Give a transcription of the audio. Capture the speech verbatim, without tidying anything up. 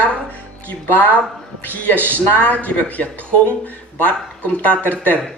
Ki ba phia shna ki ba phia thong bat kumta ter ter.